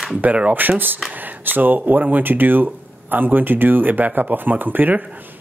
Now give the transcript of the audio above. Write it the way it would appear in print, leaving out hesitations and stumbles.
better options. So what I'm going to do, I'm going to do a backup of my computer.